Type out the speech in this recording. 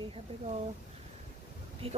A big old